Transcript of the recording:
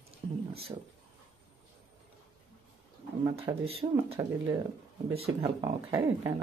চাওক, মাথা দিছোঁ, মাথা দিলে বেছি ভাল পাওঁ খাই, সেইকাৰণে।